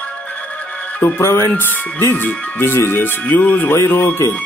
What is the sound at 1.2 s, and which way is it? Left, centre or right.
Speech, left.